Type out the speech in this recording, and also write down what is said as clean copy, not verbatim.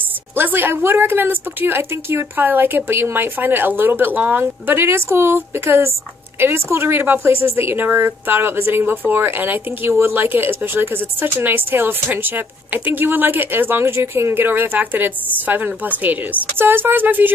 Leslie, I would recommend this book to you. I think you would probably like it, but you might find it a little bit long. But it is cool because it is cool to read about places that you never thought about visiting before, and I think you would like it, especially because it's such a nice tale of friendship. I think you would like it as long as you can get over the fact that it's 500 plus pages. So as far as my future